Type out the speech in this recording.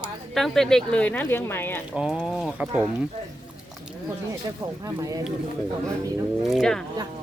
ตั้งแต่เด็กเลยนะเลี้ยงไหมอ่ะ อ๋อครับผม คนนี้เจ้าของผ้าไหมอายุ โอ้โห 200 ปีเนาะ จ้ะ